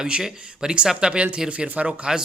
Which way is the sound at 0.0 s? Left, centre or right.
Centre.